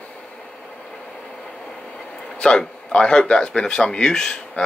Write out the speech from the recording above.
So I hope that's been of some use.